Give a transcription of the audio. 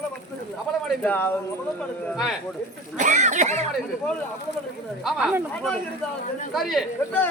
அபலமடைந்து. அபலமடைந்து. ஆமா. சரி.